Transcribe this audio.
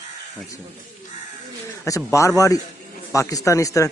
अच्छा, बार बार पाकिस्तान इस तरह।